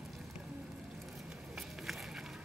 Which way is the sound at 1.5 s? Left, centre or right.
Centre.